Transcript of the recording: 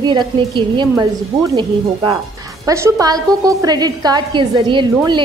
रखने के लिए मजबूर नहीं होगा। पशुपालकों को क्रेडिट कार्ड के जरिए लोन।